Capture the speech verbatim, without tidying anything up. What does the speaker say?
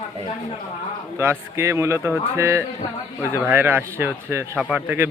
তো আজকে মূলত হচ্ছে ওই যে ভাইয়েরা আসছে হচ্ছে সাপাহার থেকে।